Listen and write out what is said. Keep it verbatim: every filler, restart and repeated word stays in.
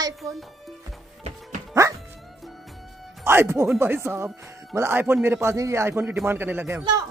IPhone. हाँ? IPhone भाई साहब, मतलब आईफोन मेरे पास नहीं, ये आईफोन की डिमांड करने लगे हैं।